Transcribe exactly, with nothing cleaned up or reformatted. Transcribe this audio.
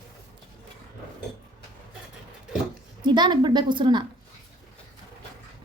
ನಿಧಾನಕ್ಕೆ ಬಿಡ್ಬೇಕು ಉಸಿರನ್ನ.